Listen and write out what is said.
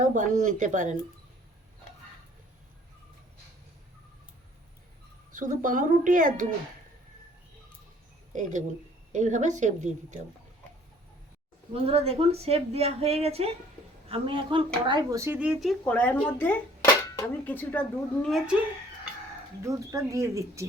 বানিয়ে নিতে পারেন। শুধু পাউরুটি আর দুধ। এই দেখুন, এইভাবে শেপ দিয়ে দিতে হবে। বন্ধুরা দেখুন, শেপ দেওয়া হয়ে গেছে। আমি এখন কড়াই বসিয়ে দিয়েছি। কড়াইয়ের মধ্যে আমি কিছুটা দুধ নিয়েছি, দুধটা দিয়ে দিচ্ছি।